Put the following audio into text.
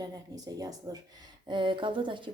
Necə yazılır? Qaldı da ki,